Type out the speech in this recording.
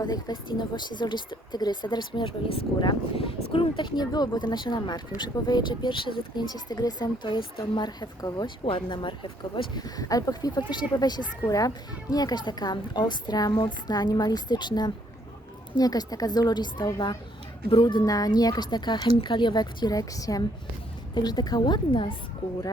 O tej kwestii nowości Zoologist Tygrysa, teraz wspomniałaś pewnie skóra. Skóry tak nie było, bo te nasiona marchwi. Muszę powiedzieć, że pierwsze zetknięcie z tygrysem to jest to marchewkowość, ładna marchewkowość, ale po chwili faktycznie pojawia się skóra, nie jakaś taka ostra, mocna, animalistyczna, nie jakaś taka zoologistowa, brudna, nie jakaś taka chemikaliowa jak w T-Rexie. Także taka ładna skóra.